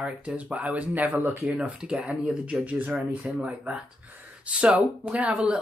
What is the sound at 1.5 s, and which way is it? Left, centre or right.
Speech, centre.